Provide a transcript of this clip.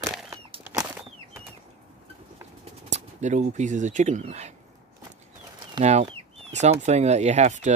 Little pieces of chicken. Now, something that you have to